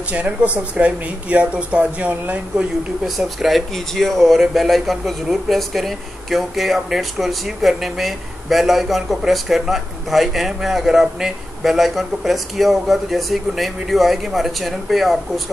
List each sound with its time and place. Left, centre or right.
0.1 s speech: right
3.2 s speech: centre